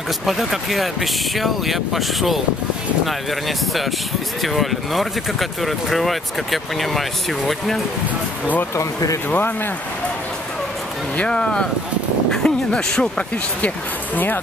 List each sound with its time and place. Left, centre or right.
0.3 s speech: centre
8.7 s speech: left
11.1 s speech: centre
14.1 s speech: left